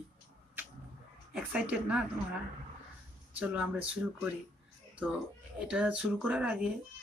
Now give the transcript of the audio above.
Excited না তোমরা? চলো আমরা শুরু করি। তো এটা শুরু করার আগে।